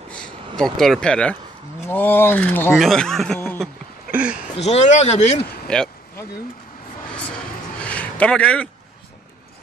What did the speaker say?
Dr. Perre. Så är raggarbil. Ja. Den var gul.